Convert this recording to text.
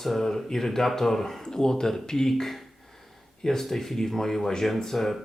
Irygator Waterpik jest w tej chwili w mojej łazience.